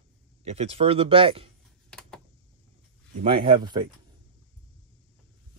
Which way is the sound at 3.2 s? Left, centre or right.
Centre.